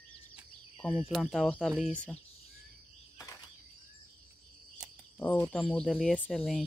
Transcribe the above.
Como plantar hortaliça. Ó, outra muda ali excelente.